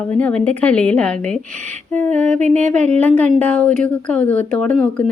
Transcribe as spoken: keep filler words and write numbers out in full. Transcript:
അവൻ അവന്റെ കളിയിലാണ്. പിന്നെ വെള്ളം കണ്ട ഒരു കൗതുകത്തോടെ നോക്കുന്ന.